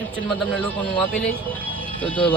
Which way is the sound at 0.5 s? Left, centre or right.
Centre.